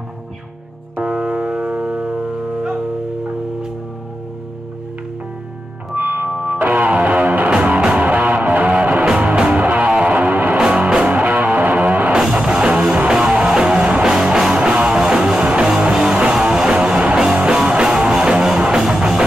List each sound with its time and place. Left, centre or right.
1.0 s a sound: centre
5.9 s music: right
10.6 s music: centre